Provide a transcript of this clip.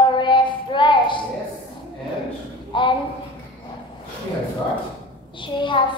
Red dress. Yes. And? And she has got? She has.